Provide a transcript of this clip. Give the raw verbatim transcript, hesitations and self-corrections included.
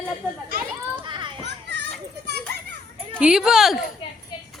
ही बघ.